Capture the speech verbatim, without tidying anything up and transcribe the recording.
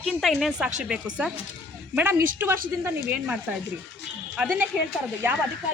ಇದಕ್ಕಿಂತ ಇನ್ನೇನು ಸಾಕ್ಷಿ ಬೇಕು ಸರ್? ಮೇಡಮ್, ಇಷ್ಟು ವರ್ಷದಿಂದ ನೀವೇನು ಮಾಡ್ತಾ ಇದ್ರಿ? ಅದನ್ನೇ ಕೇಳ್ತಾ ಇರೋದು. ಯಾವ ಅಧಿಕಾರಿ?